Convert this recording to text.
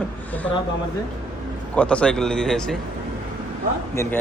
చెప్పరా బామర్ది. కొత్త సైకిల్ తీసేసి దీనికి.